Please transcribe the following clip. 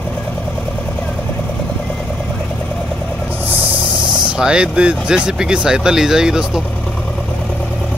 शायद जेसीबी की सहायता ली जाएगी दोस्तों।